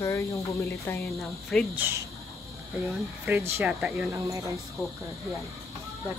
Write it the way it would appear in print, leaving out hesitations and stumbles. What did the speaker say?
Yung bumili tayo ng fridge. Ayun, fridge yata yun ang may rice cooker. Yan.